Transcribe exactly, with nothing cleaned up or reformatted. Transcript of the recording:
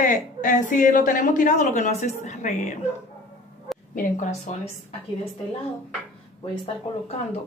Eh, eh, si lo tenemos tirado, lo que no hace es reguero. Miren, corazones, aquí de este lado voy a estar colocando.